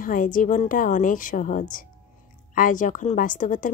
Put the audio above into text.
হয় জীবনটা অনেক সহজ, আর যখন বাস্তবতার।